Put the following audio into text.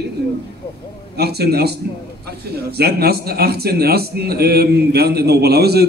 18.01. Seit dem 18.01. Werden in der Oberlausitz